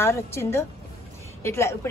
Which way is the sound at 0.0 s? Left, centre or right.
Centre.